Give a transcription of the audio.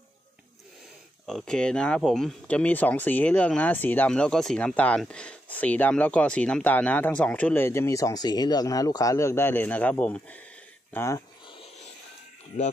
โอเคนะครับผมจะมี2สีให้เลือกนะสีดำแล้วก็สีน้ำตาลสีดำแล้วก็สีน้ำตาลนะทั้ง2ชุดเลยจะมี2สีให้เลือกนะลูกค้าเลือกได้เลยนะครับผม นะ เลือก